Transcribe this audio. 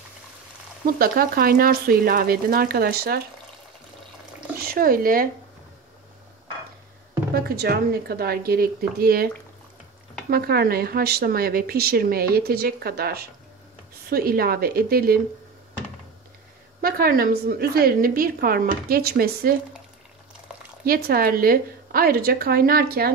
Mutlaka kaynar su ilave edin arkadaşlar. Şöyle bakacağım ne kadar gerekli diye. Makarnayı haşlamaya ve pişirmeye yetecek kadar su ilave edelim. Makarnamızın üzerini bir parmak geçmesi yeterli. Ayrıca kaynarken